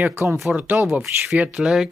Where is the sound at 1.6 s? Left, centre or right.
Centre.